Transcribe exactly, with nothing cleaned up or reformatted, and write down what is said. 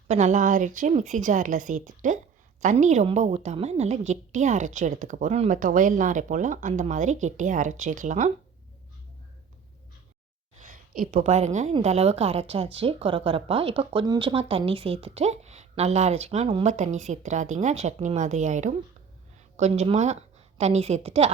இப்போ நல்லா அரைச்சி மிக்சி ஜாரில் சேர்த்துட்டு தண்ணி ரொம்ப ஊற்றாமல் நல்லா கெட்டியாக அரைச்சி எடுத்துக்க போகிறோம். நம்ம துவையல்லாம் அரைப்போம்ல, அந்த மாதிரி கெட்டியாக அரைச்சிக்கலாம். இப்போ பாருங்கள், இந்த அளவுக்கு அரைச்சாச்சு கொர கொரப்பாக. இப்போ கொஞ்சமாக தண்ணி சேர்த்துட்டு நல்லா அரைச்சிக்கலாம். ரொம்ப தண்ணி சேர்த்துறாதீங்க, சட்னி மாதிரி ஆகிடும். கொஞ்சமாக தண்ணி சேர்த்துட்டு.